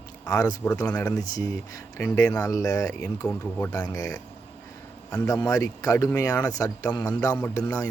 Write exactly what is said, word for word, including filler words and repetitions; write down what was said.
RS புரத்தில் நடந்துச்சு, ரெண்டே நாளில் என்கவுண்ட்ரு போட்டாங்க. அந்த மாதிரி கடுமையான சட்டம் வந்தால் மட்டும்தான்.